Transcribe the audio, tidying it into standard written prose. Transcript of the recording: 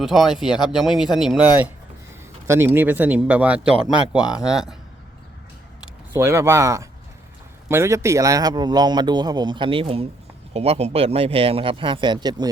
ดูท่อไอเสียครับ ยังไม่มีสนิมเลย สนิมนี่เป็นสนิมแบบว่าจอดมากกว่าฮะ สวยแบบว่า ไม่รู้จะติอะไรนะครับลองมาดูครับผม คันนี้ผมว่าผมเปิดไม่แพงนะครับ570,000